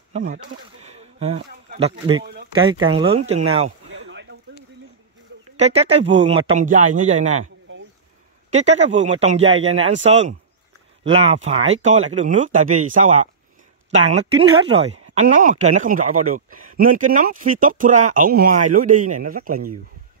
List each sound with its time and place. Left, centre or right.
0.1 s speech: right
0.8 s a sound: right
2.5 s speech: centre
3.9 s a sound: right
5.6 s speech: right
8.5 s speech: right
14.7 s speech: centre